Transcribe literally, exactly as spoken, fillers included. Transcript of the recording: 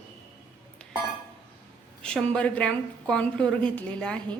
शंभर gram cornflour घेतलेला आहे.